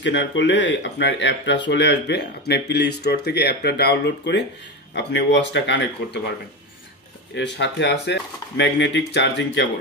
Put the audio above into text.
Scanner করলে আপনার অ্যাপটা চলে আসবে। আপনি প্লে স্টোর থেকে অ্যাপটা ডাউনলোড করে আপনি ওয়াচটা কানেক্ট করতে পারবেন। এর সাথে আছে ম্যাগনেটিক চার্জিং cable.